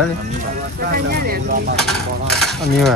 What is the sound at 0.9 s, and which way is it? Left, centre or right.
Speech, right.